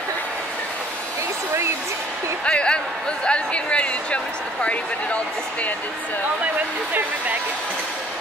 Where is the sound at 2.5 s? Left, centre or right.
Centre.